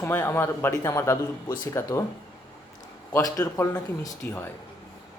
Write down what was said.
সময় আমার বাড়িতে আমার দাদু শেখাতো, কষ্টের ফল নাকি মিষ্টি হয়।